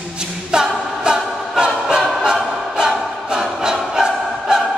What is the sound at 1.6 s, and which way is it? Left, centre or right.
Choir, centre.